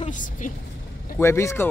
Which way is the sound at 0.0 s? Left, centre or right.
Left.